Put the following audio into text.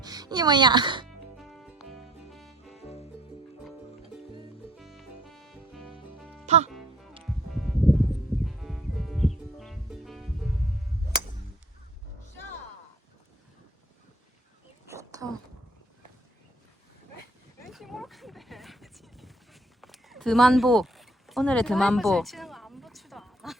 이게 뭐야? 파. 좋다. 드만보. 오늘의 드만보. 치는 거 아무렇지도 않아.